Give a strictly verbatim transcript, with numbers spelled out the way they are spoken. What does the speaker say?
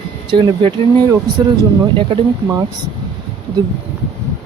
যেখানে ভেটেরিনারি অফিসারের জন্য একাডেমিক মার্কস।